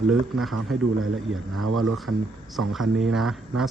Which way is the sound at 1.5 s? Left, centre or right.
Right.